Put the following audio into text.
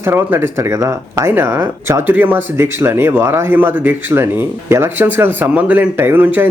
తర్వాత నటిస్తాడు కదా. ఆయన చాతుర్యమాస దీక్షలని, వారాహిమాత దీక్షలని ఎలక్షన్స్ అసలు సంబంధం లేని టైం నుంచి ఆయన